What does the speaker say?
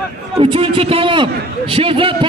Uchinchi tovoq Sherzod.